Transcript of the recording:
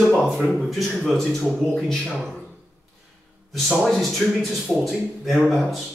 The bathroom we've just converted to a walk-in shower room. The size is 2.40 metres, thereabouts.